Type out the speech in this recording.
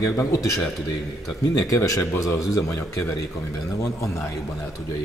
Ott is el tud égni. Tehát minél kevesebb az az üzemanyag keverék, ami benne van, annál jobban el tudja.